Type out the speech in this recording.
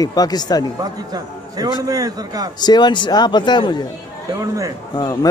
Pakistani. Pakistan seven में है सरकार। सेवन, हाँ पता है मुझे। सेवन में। हाँ मैं।